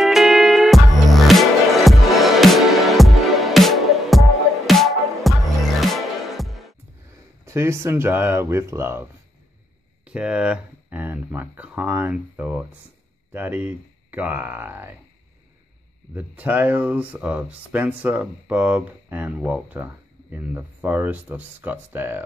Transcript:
To Sanjaya with love, care and my kind thoughts, Daddy Guy. The Tales of Spencer, Bob and Walter in the Forest of Scottsdale.